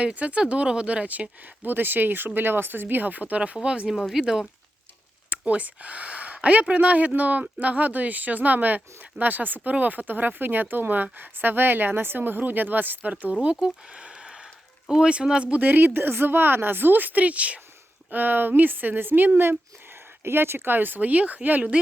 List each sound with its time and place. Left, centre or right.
0.0 s speech: right; by 4.4 s centre
5.3 s speech: right
13.4 s a sound: right
15.1 s speech: centre
15.6 s speech: right
18.1 s speech: right
20.7 s speech: right